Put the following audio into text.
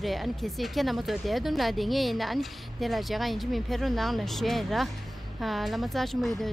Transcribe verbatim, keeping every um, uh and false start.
ཨ ནི ཁེ སི ཁྱེད རྣམ པ ཚོ དེ དུ ན དེ ངེས ཡིན ན ཨ ནི དེ ལ བྱེད ག ཡིན ཅི མིན ཕེ རོ ནང ལ ཞེ ར། བླ མ རྩ ཆེན པོ ཡོད།